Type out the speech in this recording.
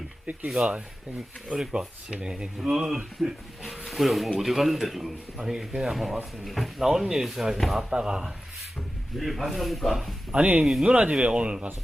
삐끼가 어릴 것 같으시네. 그래, 뭐 어디 가는데 지금? 아니, 그냥 왔습니다. 나오는 일 있어가지고 나왔다가. 내일 가서 볼까? 아니, 누나 집에 오늘 가서.